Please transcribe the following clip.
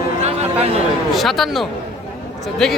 57। আচ্ছা, দেখি।